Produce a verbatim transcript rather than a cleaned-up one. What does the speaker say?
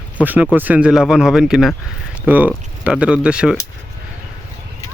প্রশ্ন করছেন যে লাভবান হবেন কিনা, তো তাদের উদ্দেশ্যে।